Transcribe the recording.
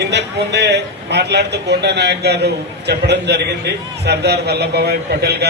ఇంతకు ముందే మాట్లాడుతూ కోటా నాయక్ గారు చెప్పడం జరిగింది, సర్దార్ వల్లభాయ్ పటేల్ గారు.